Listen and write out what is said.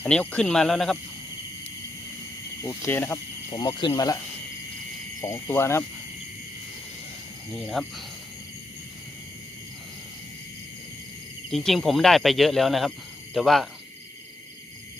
อันนี้เอาขึ้นมาแล้วนะครับ โอเคนะครับ ผมเอาขึ้นมาละ สองตัวนะครับ นี่นะครับ จริงๆผมได้ไปเยอะแล้วนะครับ แต่ว่า